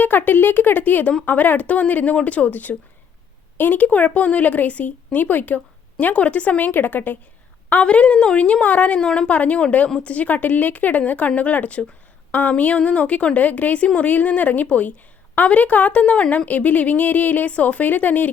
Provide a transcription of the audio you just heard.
കട്ടിലിലേക്ക് കിടത്തിയതും അവരടുത്തു വന്നിരുന്നു കൊണ്ട് ചോദിച്ചു. എനിക്ക് കുഴപ്പമൊന്നുമില്ല ഗ്രേസി, നീ പൊയ്ക്കോ, ഞാൻ കുറച്ച് സമയം കിടക്കട്ടെ. അവരിൽ നിന്ന് ഒഴിഞ്ഞു മാറാൻ എന്നോണം പറഞ്ഞുകൊണ്ട് മുത്തശ്ശി കട്ടിലിലേക്ക് കിടന്ന് കണ്ണുകൾ അടച്ചു. ആമിയെ ഒന്ന് നോക്കിക്കൊണ്ട് ഗ്രേസി മുറിയിൽ നിന്ന് ഇറങ്ങിപ്പോയി. അവരെ കാത്തെന്ന വണ്ണം എബി ലിവിങ് ഏരിയയിലെ സോഫയിൽ തന്നെ.